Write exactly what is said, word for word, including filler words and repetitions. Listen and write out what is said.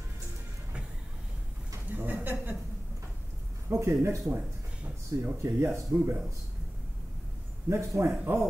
All right. Okay, next plant. Let's see. Okay, yes, bluebells. Next plant. Oh.